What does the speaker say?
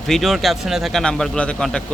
ভিডিওর ক্যাপশনে থাকা নাম্বারগুলোতে কন্ট্যাক্ট।